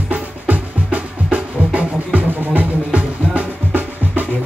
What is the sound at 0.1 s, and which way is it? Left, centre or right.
Music, right.